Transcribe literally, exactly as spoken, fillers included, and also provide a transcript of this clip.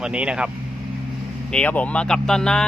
วันนี้นะครับ นี่ครับผมมากับตานา